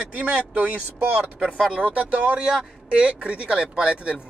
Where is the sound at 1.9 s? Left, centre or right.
Right.